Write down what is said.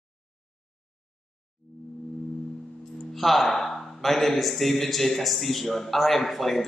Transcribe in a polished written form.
Hi, my name is David J. Castillo, and I am playing